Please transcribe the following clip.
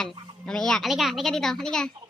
Umiiyak. Halika, halika dito, halika.